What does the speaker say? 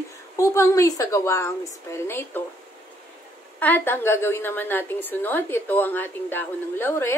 upang maisagawa ang spell na ito. At ang gagawin naman nating sunod, ito ang ating dahon ng laurel.